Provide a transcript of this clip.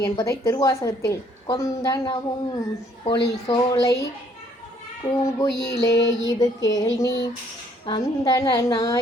என்பதை திருவாசகத்தில் கொந்தனவும் பொழில் சோலை பூங்குயிலே இது கேள் நீ அந்தணனாய்.